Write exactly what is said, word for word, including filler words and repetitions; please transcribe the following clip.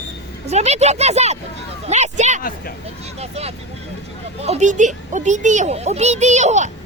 Зроби крок назад! Настя! Настя! Обійди, обійди його, обійди його!